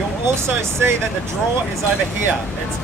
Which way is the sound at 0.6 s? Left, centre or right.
Right.